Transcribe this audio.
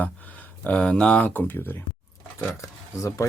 на комп'ютері. Так, запаяв.